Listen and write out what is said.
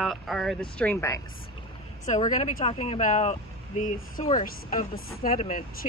Are the streambanks. So we're going to be talking about the source of the sediment to